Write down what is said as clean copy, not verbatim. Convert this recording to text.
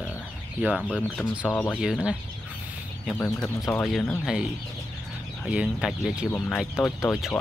យកអាមើមខ្ទឹមសរបស់យើងហ្នឹងណាយកមើមខ្ទឹមសយើងហ្នឹងហើយយើងកាច់វាជាបំណែកតូចតូចច្រក។